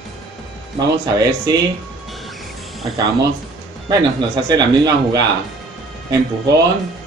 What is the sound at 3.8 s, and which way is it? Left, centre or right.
Speech, centre.